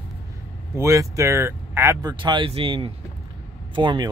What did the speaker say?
with their advertising formula.